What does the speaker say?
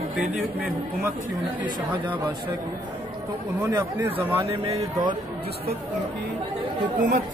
दिल्ली में हुकूमत थी उनकी, शाहजहाँ बादशाह की, तो उन्होंने अपने ज़माने में दौर जिस वक्त उनकी हुकूमत।